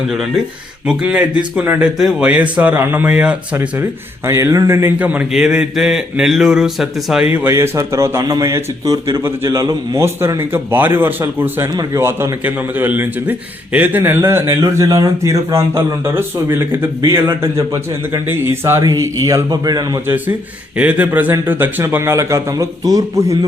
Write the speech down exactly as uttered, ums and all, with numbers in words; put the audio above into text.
చూడండి. ముఖ్యంగా ఇది తీసుకున్నట్టయితే వైఎస్ఆర్, అన్నమయ్య, సారీ సారీ ఎల్లుండి ఇంకా మనకి ఏదైతే నెల్లూరు, సత్యసాయి, వైఎస్ఆర్, తర్వాత అన్నమయ్య, చిత్తూరు, తిరుపతి జిల్లాలో మోస్తరు ఇంకా భారీ వర్షాలు కురుస్తాయని మనకి వాతావరణ కేంద్రం అయితే వెల్లడించింది. ఏదైతే నెల్ల నెల్లూరు జిల్లాలో తీర ప్రాంతాలు ఉంటారో, సో వీళ్ళకైతే బీ అలర్ట్ అని చెప్పొచ్చు. ఎందుకంటే ఈసారి ఈ అల్పపీడనం వచ్చేసి ఏదైతే ప్రజెంట్ దక్షిణ బంగాళాఖాతంలో తూర్పు హిందూ.